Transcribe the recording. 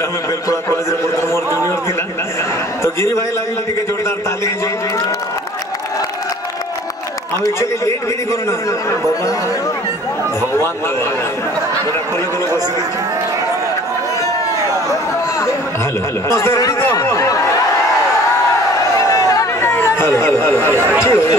ଆମେ ବେଲପଡ଼ା କଲେଜରେ ପଢୁଥିଲୁ, ମୋର ଜୁନିୟର ଥିଲା। ତ ଗିରି ଭାଇ ଲାଗି ଟିକେ ଜୋରଦାର ତାଲି ହେଇଯାଉ। ଆଉ ଆକ୍ଚୁଆଲି ଲେଟ୍ ବି ନାଇଁ କରୁନା ବାବା, ଭଗବାନ ଦେବା ବେଟା କଲେ କଲେ ବସିକି। ହ୍ୟାଲୋ। ସମସ୍ତେ ରେଡି ତ? Hello, hello, hello, ଠିକ ଅଛି।